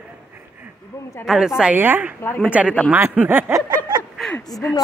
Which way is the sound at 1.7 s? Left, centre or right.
Right.